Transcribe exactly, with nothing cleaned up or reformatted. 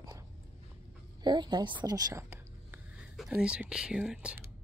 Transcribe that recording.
Very nice little shop. And these are cute.